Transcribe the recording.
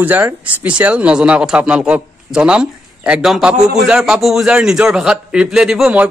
পূজাৰ স্পেচিয়েল নজনা কথা আপোনালোকক জনাম। একদম পাপু পূজাৰ নিজৰ ভাষাত ৰিপ্লাই দিব, মই।